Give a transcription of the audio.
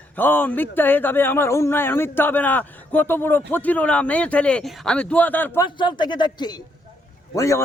সব মিথ্যা হয়ে যাবে, আমার উন্নয়ন মিথ্যা হবে না। কত বড় প্রতিরোধা মেয়ে ছেলে, আমি 2005 সাল থেকে দেখছি। উনি যখন।